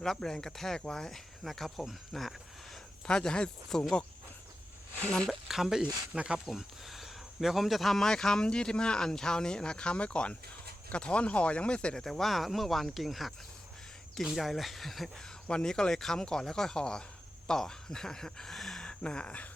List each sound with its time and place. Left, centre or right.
0.0 s speech: centre
3.1 s speech: centre
3.7 s speech: centre
5.0 s speech: centre
5.3 s speech: centre
5.8 s speech: centre
6.4 s speech: centre
12.0 s speech: centre
14.3 s speech: centre
15.2 s speech: centre
18.9 s speech: centre